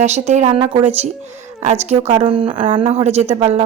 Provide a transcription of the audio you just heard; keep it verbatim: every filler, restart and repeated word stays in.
গ্যাসেতেই রান্না করেছি আজকেও, কারণ রান্নাঘরে যেতে পারলাম।